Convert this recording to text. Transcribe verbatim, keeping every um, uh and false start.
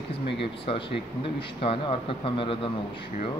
Sekiz megapiksel şeklinde üç tane arka kameradan oluşuyor.